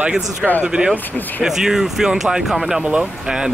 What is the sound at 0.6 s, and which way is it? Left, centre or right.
Speech, centre.